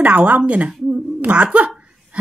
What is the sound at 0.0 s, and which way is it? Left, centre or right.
A woman's voice, right.